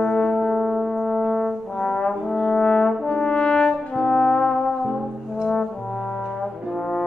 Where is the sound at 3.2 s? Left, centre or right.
Left.